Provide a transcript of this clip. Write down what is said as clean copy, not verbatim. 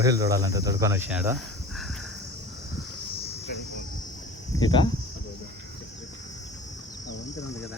చూడాలంటే తొడుకొని వచ్చినాడు. ఇటా? వంతెన ఉంది కదా.